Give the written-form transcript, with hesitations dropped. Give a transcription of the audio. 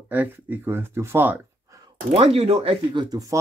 X equals to 5. Once you know x equals to 5,